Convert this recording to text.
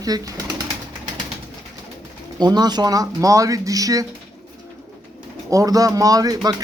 Erkek. Ondan sonra mavi dişi. Orada mavi bak.